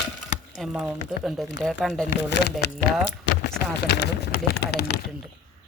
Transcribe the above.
Amount കണ്ടു, ഇതിന്റെ കണ്ടൻറ്റുകൾ കണ്ട് എല്ലാ സാധനങ്ങളും ഇതിൽ അടങ്ങിയിട്ടുണ്ട്.